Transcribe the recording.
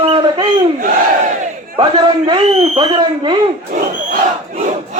Bajrangi Bajrangi.